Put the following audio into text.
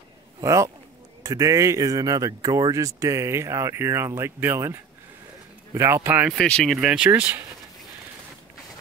Well, today is another gorgeous day out here on Lake Dillon with Alpine Fishing Adventures.